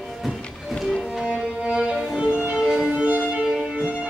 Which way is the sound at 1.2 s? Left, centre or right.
Centre.